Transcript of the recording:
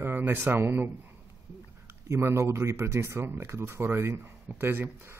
Не само, но има много други предимства. Нека да отворя един от тези.